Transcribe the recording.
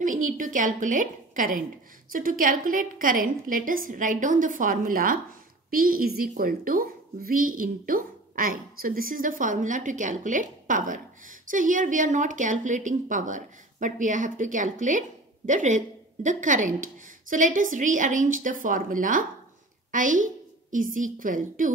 We need to calculate current. So to calculate current, let us write down the formula P is equal to V into I. So this is the formula to calculate power. So here we are not calculating power, but we have to calculate the current. So let us rearrange the formula. I is equal to